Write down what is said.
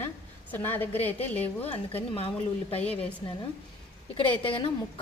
So నా దగ్గర అయితే లేవు, అందుకని మామూలు ఉల్లిపాయే వేసినాను. ఇక్కడైతే కనుక.